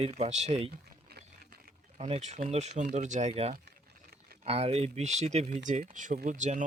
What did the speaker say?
এর পাশেই অনেক সুন্দর সুন্দর জায়গা, আর এই বৃষ্টিতে ভিজে সবুজ যেন।